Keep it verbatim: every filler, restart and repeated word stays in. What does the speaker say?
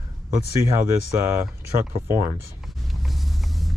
Let's see how this uh, truck performs.